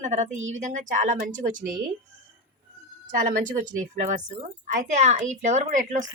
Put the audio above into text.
తర్వాత ఈ విధంగా చాలా మంచిగా వచ్చినాయి, చాలా మంచిగా వచ్చినాయి ఫ్లవర్స్. అయితే ఈ ఫ్లవర్ కూడా ఎట్లా వస్తుంది?